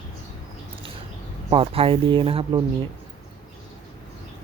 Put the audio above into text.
ปลอดภัยดีนะครับรุ่นนี้